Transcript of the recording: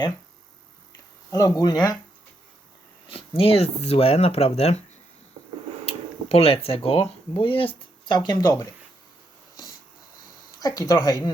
Ale ogólnie nie jest złe, naprawdę. Polecę go, bo jest całkiem dobry. Taki trochę inny.